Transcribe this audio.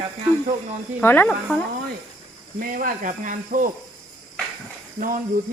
กับงามโชคนอนที่ พอแล้วลูกพอแล้ว วังน้อยแม่วาดกับงามโชค นอนอยู่ที่